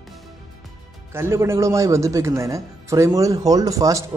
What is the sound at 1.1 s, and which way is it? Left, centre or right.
Speech, centre.